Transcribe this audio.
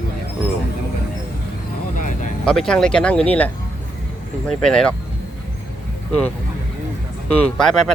อืม อ๋อได้ได้ เอาไปชั่งเลยแกนั่งอยู่นี่แหละ ไม่ไปไหนหรอก ไปไปไป